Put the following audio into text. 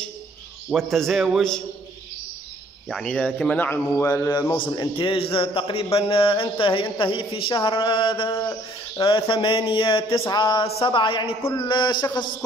والتزاوج. يعني كما نعلم هو موسم الإنتاج تقريبا ينتهي في شهر 8 9 7، يعني كل شخص.